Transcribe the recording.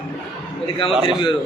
எடுக்காம திரும்பி வரும்.